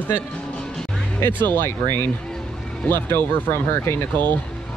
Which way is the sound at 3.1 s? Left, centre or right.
Left.